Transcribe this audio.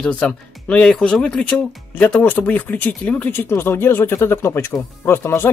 Но я их уже выключил. Для того, чтобы их включить или выключить, нужно удерживать вот эту кнопочку. Просто нажали.